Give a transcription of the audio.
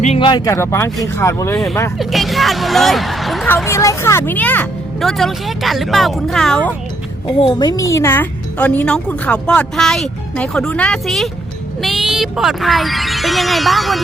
วิ่งไล่กัดป๊าป๊ากางเกงขาดหมดเลยเห็นไหม กางเกงขาดหมดเลย คุณเขามีอะไรขาดไหมเนี่ย โดนจระเข้กัดหรือเปล่าคุณเขา โอ้โห ไม่มีนะ ตอนนี้น้องคุณเขาปลอดภัย ไหนขอดูหน้าสิ นี่ปลอดภัย เป็นยังไงบ้างวัน